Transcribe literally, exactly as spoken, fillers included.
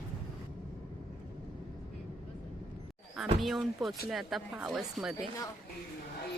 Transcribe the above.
आम्ही येऊन पोचलो आता पावसमध्ये.